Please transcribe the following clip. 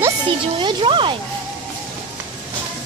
Let's see Julia drive.